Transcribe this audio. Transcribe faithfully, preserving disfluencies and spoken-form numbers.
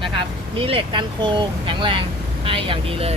นะครับ มีเหล็กกันโคลงแข็งแรงให้อย่างดีเลย